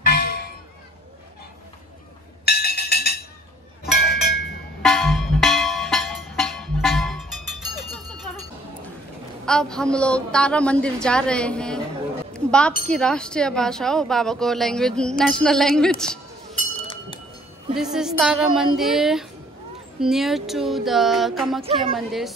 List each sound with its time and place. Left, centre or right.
0.0 s music: left
2.4 s music: left
3.8 s a sound: centre
4.8 s music: centre
9.5 s speech: centre
12.4 s a sound: centre
12.9 s speech: centre
16.8 s a sound: centre
17.9 s speech: centre